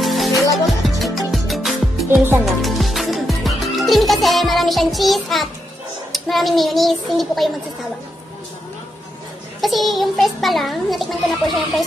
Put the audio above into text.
Available at G Kitchen. Iisa lang. Creamy kasi marami siyang cheese at maraming mayonnaise. Hindi po kayo magsasawa. Kasi yung first pa lang, natikman ko na po siya yung first.